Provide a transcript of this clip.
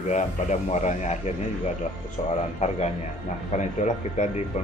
Juga pada muaranya akhirnya juga adalah persoalan harganya. Nah, karena itulah kita di